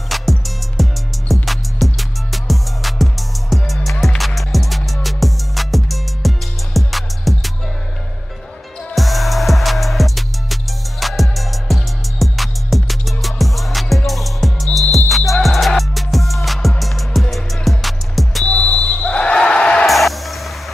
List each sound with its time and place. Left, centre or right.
0.1 s music: centre
8.9 s music: centre
18.4 s basketball bounce: left
19.9 s music: centre